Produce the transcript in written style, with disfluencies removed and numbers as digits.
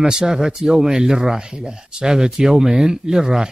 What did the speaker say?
مسافة يومين للراحلة، مسافة يومين للراحلة.